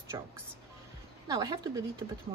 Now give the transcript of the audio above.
Strokes. Now I have to be a little bit more.